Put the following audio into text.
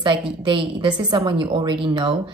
Like this is someone you already know.